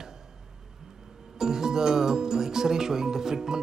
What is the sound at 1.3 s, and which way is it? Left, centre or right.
A man's voice, centre.